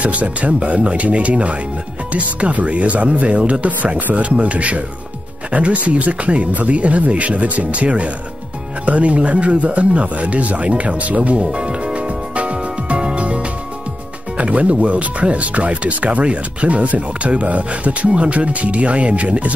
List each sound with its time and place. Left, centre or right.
0.0 s speech: right
11.5 s music: right
14.3 s speech: right